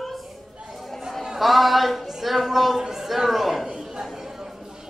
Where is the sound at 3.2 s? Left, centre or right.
Centre.